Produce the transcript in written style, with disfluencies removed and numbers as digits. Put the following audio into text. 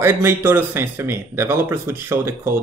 It made total sense to me. Developers would show the code